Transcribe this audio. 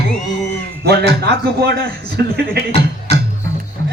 உன்னை நாக்கு போட சொல்லுதடி.